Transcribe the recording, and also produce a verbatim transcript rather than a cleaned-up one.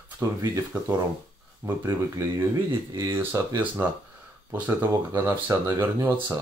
В том виде, в котором мы привыкли ее видеть. И, соответственно, после того, как она вся навернется,